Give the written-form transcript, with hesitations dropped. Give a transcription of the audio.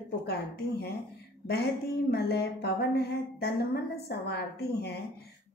पुकारती हैं। बहती मलय पवन है तन मन संवारती हैं।